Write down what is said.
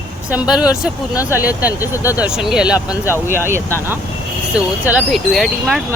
100 वर्ष पूर्ण झाले आहेत, त्यांचे सुद्धा दर्शन घ्यायला आपण जाऊया येताना. सो चला, भेटूया डीमार्ट.